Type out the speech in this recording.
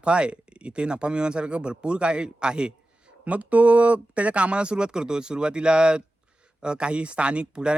आहे, इथे नफा मिळवण्यासारखं भरपूर काय आहे. मग तो त्याच्या कामाला सुरुवात करतो. सुरुवातीला काही स्थानिक पुढाऱ्यांची.